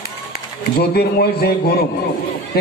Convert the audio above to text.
Jyotirmoy J Gurung.